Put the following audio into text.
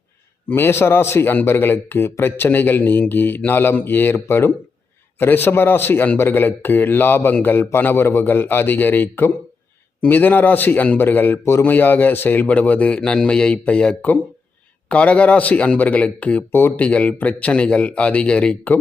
மேசராசி அன்பர்களுக்கு பிரச்சனைகள் நீங்கி நலம் ஏற்படும். ரிஷபராசி அன்பர்களுக்கு லாபங்கள் பணவரவுகள் அதிகரிக்கும். மிதுனராசி அன்பர்கள் பொறுமையாக செயல்படுவது நன்மையை பயக்கும். கடகராசி அன்பர்களுக்கு போட்டிகள் பிரச்சனைகள் அதிகரிக்கும்.